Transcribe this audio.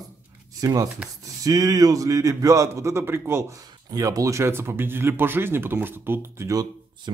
17. Seriously, ребят, вот это прикол. Я, получается, победитель по жизни, потому что тут идет.